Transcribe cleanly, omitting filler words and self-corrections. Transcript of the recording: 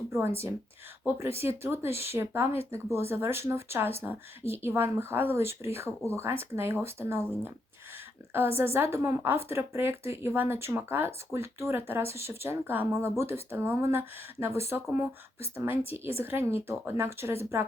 У бронзі. Попри всі труднощі, пам'ятник було завершено вчасно, і Іван Михайлович приїхав у Луганськ на його встановлення. За задумом автора проєкту Івана Чумака, скульптура Тараса Шевченка мала бути встановлена на високому постаменті із граніту, однак через брак